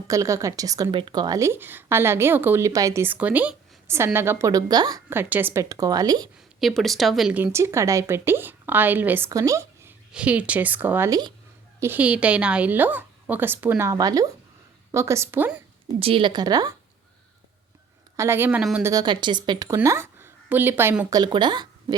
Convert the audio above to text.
ముక్కలుగా కట్ చేసుకొని పెట్టుకోవాలి. అలాగే ఒక ఉల్లిపాయ తీసుకొని సన్నగా పొడుగ్గా కట్ చేసి పెట్టుకోవాలి. ఇప్పుడు స్టవ్ వెలిగించి కడాయి పెట్టి ఆయిల్ వేసుకొని హీట్ చేసుకోవాలి. ఈ హీట్ అయిన ఆయిల్లో ఒక స్పూన్ ఆవాలు, ఒక స్పూన్ జీలకర్ర, అలాగే మనం ముందుగా కట్ చేసి పెట్టుకున్న ఉల్లిపాయ ముక్కలు కూడా.